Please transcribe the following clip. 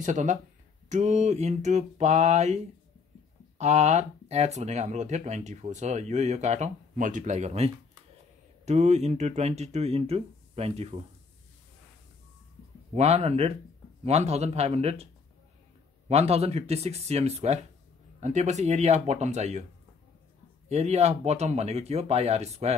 छ त भन्दा 2 into pi R H भनेको हाम्रो कति थियो? 24 छ। यो काटौँ, मल्टिप्लाई गरौँ है। 2 into 22 into 24, 100, 1500, 1056 cm square। अनि त्यसपछि area of bottom चाहियो। Area of bottom भनेको के हो? पाई are square.